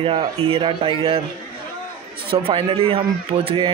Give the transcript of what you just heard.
ये रहा tiger. So finally हम पहुंच गए।